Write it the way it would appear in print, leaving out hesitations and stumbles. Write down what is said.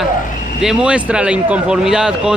Demuestra la inconformidad con